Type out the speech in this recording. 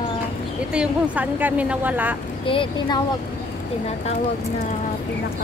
Ito yung kung saan kami nawala. Kaya tinatawag na pinaka.